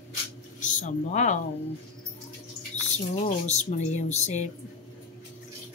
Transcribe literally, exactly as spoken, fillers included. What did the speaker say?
Sabaw. Sus, Maria Joseph.